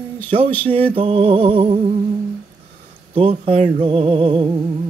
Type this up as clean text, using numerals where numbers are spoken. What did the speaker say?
小西东，多涵容。